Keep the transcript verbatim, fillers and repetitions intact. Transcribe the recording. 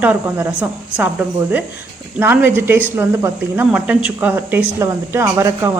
இருக்கும் அந்த ரசம் சாப்பிடும்போது. நான்வெஜ் டேஸ்ட்டில் வந்து பார்த்திங்கன்னா மட்டன் சுக்கா டேஸ்ட்டில் வந்துட்டு அவரைக்காய்.